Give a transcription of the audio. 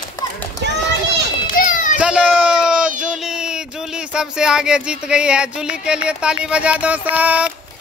चलो जूली, जूली सबसे आगे जीत गई है। जूली के लिए ताली बजा दो सब।